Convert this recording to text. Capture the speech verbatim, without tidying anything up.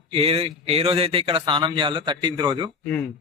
ఏ ఏ రోజైతే ఇక్కడ స్నానం చేయాలో థర్టీన్త్ రోజు. ఉమ్.